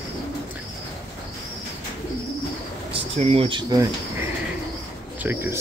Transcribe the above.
Just tell me what you think. Check this.